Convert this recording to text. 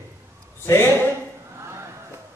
Sip.